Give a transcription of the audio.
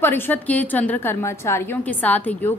परिषद के चंद्र कर्मचारियों के साथ योग।